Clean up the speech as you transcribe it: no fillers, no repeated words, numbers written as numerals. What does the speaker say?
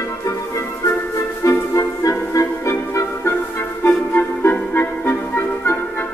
(no speech)